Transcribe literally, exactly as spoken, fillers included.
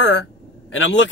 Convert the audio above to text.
Her, and I'm looking.